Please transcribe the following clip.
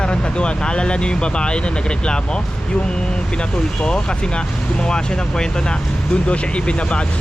Tarantaduhan. Naalala niyo yung babae na nagreklamo, yung pinatulpo, kasi nga gumawa siya ng kwento na doon daw siya ibinaba.